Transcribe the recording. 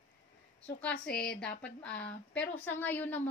So kasi dapat, pero sa ngayon naman,